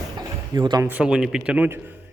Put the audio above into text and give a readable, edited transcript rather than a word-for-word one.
Його там в салоні підтягнуть.